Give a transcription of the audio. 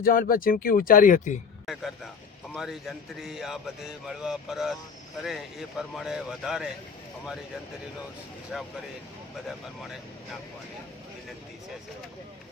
જવાની પણ ચીમકી ઉચ્ચારી હતી. કરતા અમારી જંત્રી આ બધી મળવા પરત કરે એ પ્રમાણે વધારે અમારી જંત્રીનો હિસાબ કરી બધા પ્રમાણે નાખવાની વિનંતી છે સાહેબ.